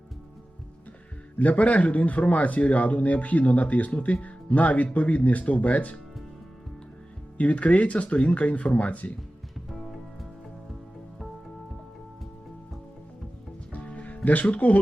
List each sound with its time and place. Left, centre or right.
1.4 s speech: left
7.3 s speech: left
13.7 s music: left
14.3 s speech: left